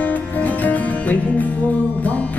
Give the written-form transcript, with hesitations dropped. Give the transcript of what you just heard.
Waiting for white.